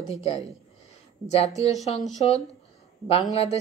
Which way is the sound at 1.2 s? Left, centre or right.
Left.